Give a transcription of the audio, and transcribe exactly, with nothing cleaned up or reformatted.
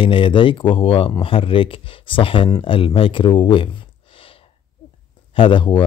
بين يديك، وهو محرك صحن الميكروويف. هذا هو.